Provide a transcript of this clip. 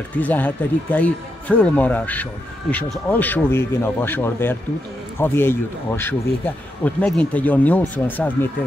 17-i fölmarással, és az alsó végén a Vas Albert út, Havi út alsó vége, ott megint egy olyan 80-100 méter.